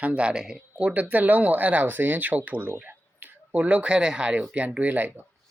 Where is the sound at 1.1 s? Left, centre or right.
Right.